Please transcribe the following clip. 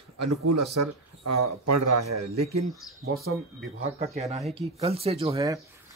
अनुकूल असर पड़ रहा है। लेकिन मौसम विभाग का कहना है कि कल से जो है